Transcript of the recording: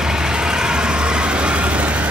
(no speech)